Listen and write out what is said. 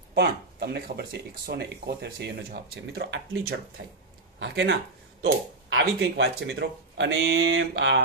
પણ તમને ખબર છે 171 છે એનો જવાબ છે. મિત્રો, આટલી ઝડપ થાય, હા કે ના? તો આવી કંઈક વાત છે મિત્રો. અને